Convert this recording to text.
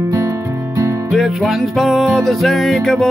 This one's for the sake of